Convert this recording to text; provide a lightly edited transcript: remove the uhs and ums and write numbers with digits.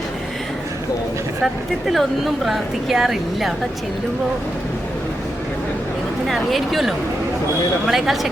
സത്യത്തിലൊന്നും പ്രാർത്ഥിക്കാറില്ല. അവിടെ ചെല്ലുമ്പോൾ ദൈവത്തിന് അറിയായിരിക്കുമല്ലോ നമ്മളെക്കാൾ.